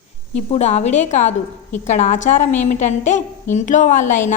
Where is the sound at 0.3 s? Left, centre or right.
Left.